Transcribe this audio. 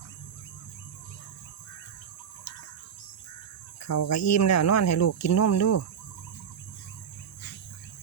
ข้าวก็อิ่มแล้ว นอนให้ลูกกินนมดู